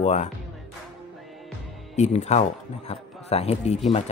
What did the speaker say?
ว in เข้านะครับ สาย HD ที่มาจาก